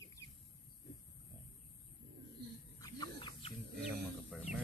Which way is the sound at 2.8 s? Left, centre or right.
Centre.